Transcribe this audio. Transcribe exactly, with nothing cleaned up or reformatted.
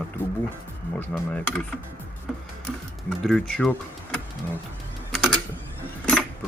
Трубу, можна на якийсь дрючок. От, все це.